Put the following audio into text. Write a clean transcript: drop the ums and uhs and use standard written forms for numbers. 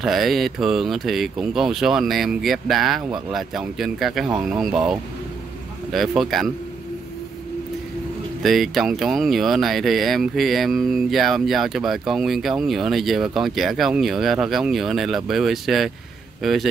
Thể thường thì cũng có một số anh em ghép đá hoặc là trồng trên các cái hòn non bộ để phối cảnh. Thì trồng trong ống nhựa này thì em khi em giao cho bà con nguyên cái ống nhựa này về, bà con chẻ cái ống nhựa ra thôi. Cái ống nhựa này là PVC. PVC.